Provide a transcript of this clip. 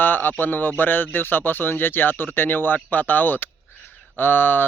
आपण बऱ्याच दिवसापासून ज्याची आतुरतेने वाट पाहत आहोत.